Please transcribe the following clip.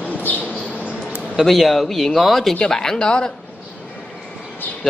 Rồi bây giờ quý vị ngó trên cái bảng đó đó.